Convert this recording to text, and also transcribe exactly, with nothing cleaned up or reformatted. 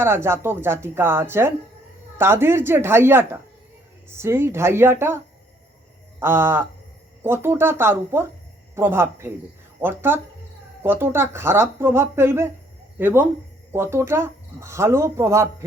যারা জাতক জাতিকা আছেন তাদের যে ঢাইয়াটা, সেই ঢাইয়াটা কতটা তার উপর প্রভাব ফেলবে, অর্থাৎ কতটা খারাপ প্রভাব ফেলবে এবং কতটা ভালো প্রভাব ফেলবে।